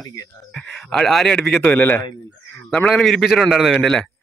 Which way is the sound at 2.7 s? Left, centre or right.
Centre.